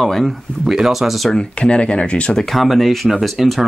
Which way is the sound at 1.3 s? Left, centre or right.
Left.